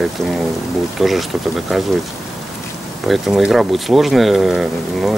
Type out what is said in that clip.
Поэтому будут тоже что-то доказывать. Поэтому игра будет сложная, но